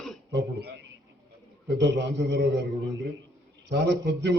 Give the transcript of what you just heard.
అప్పుడు పెద్దలు రామచంద్రరావు గారు కూడా ఉండ్రి. చాలా కొద్ది.